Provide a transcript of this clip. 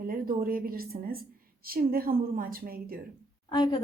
Doğrayabilirsiniz. Şimdi hamurumu açmaya gidiyorum. Arkadaşlar.